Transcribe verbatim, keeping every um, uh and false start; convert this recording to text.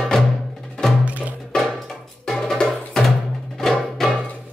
(no speech)